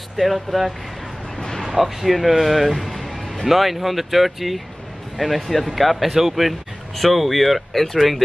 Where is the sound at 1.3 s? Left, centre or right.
Centre.